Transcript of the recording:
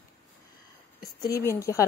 इस्त्री भी इनकी।